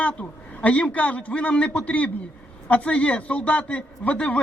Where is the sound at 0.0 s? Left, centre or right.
Centre.